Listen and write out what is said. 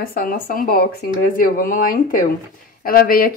Começar o nosso unboxing, Brasil. Vamos lá, então. Ela veio aqui.